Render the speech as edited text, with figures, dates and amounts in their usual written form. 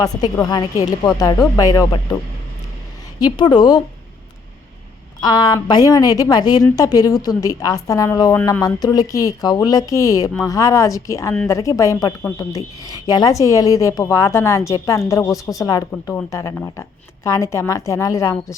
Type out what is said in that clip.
వసతి గృహానికి వెళ్ళిపోతాడు భైరవ భట్టు. ఇప్పుడు ఆ భయం అనేది మరింత పెరుగుతుంది. ఆస్థానంలో ఉన్న మంత్రులకి, కవులకి, మహారాజుకి అందరికీ భయం పట్టుకుంటుంది. ఎలా చేయాలి రేపు వాదన అని చెప్పి అందరూ గుసగుసలాడుకుంటూ ఉంటారనమాట. కానీ తెనాలి రామకృష్ణ.